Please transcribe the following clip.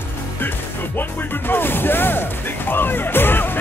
This is the one we've been waiting for. Yeah! The ultimate.